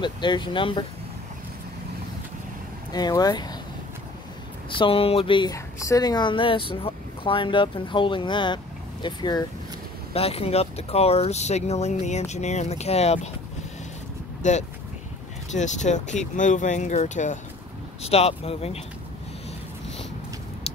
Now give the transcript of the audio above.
But there's your number. Anyway, someone would be sitting on this and climbed up and holding that if you're backing up the cars, signaling the engineer in the cab that just to keep moving or to stop moving.